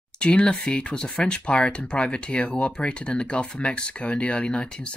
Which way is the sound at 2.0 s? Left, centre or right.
Centre.